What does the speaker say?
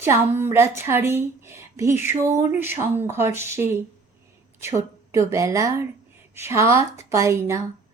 চামড়া ছাড়ে ভীষণ সংঘর্ষে, ছোট্টবেলার স্বাদ পাই না।